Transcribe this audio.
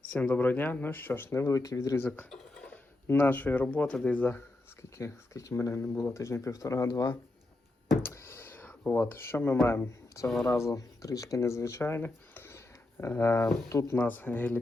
Всім доброго дня. Ну що ж, невеликий відрізок нашої роботи десь за скільки мене не було, тижня півтора-два. От, що ми маємо цього разу трішки незвичайне. Тут у нас.